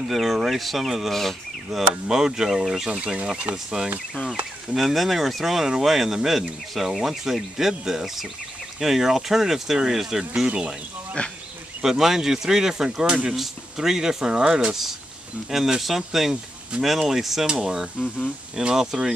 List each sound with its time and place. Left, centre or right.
0.1 s speech: centre
4.7 s speech: centre
11.2 s speech: left
11.8 s speech: centre
15.5 s speech: centre
18.2 s speech: right